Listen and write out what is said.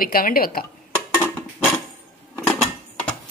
വേണ്ടി വെക്കാം.